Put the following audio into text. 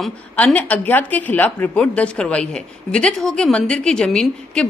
अन्य अज्ञात के खिलाफ रिपोर्ट दर्ज करवाई है। विदित हो कि मंदिर की जमीन के।